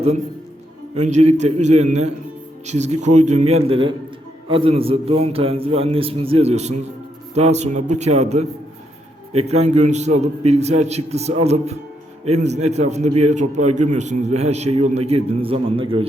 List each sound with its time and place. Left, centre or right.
0.9 s a man's voice: right